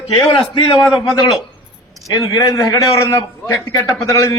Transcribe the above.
ಕೇವಲ ಅಶ್ಲೀಲವಾದ ಪದಗಳು ಏನು ವೀರೇಂದ್ರ ಹೆಗ್ಗಡೆ ಅವರನ್ನ ಕೆಟ್ಟ ಕೆಟ್ಟ ಪದಗಳಲ್ಲಿ.